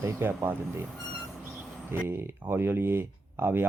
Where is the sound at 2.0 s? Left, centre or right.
Right.